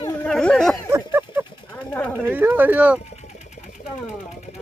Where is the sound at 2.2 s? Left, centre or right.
Centre.